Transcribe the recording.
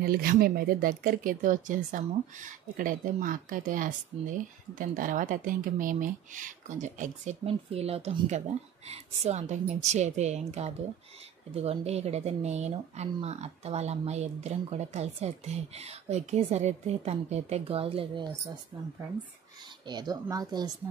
ఫైనల్గా మేమైతే దగ్గరికి అయితే వచ్చేసాము. ఇక్కడైతే మా అక్క అయితే వేస్తుంది. దాని తర్వాత అయితే ఇంకా మేమే కొంచెం ఎక్సైట్మెంట్ ఫీల్ అవుతాం కదా, సో అంతకు మించి అయితే ఏం కాదు. ఇదిగోండి ఇక్కడైతే నేను అండ్ మా అత్త వాళ్ళ అమ్మాయి ఇద్దరం కూడా కలిసి అయితే ఒకేసారి అయితే తనకైతే గాజులు అయితే వేసేస్తున్నాం ఫ్రెండ్స్. ఏదో మాకు తెలిసిన.